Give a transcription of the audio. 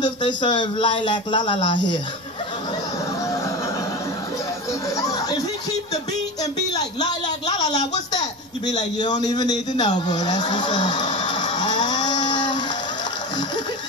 If they serve lilac la la la here. If he keep the beat and be like lilac la la la, what's that? You be like, you don't even need to know, boy. That's what's up.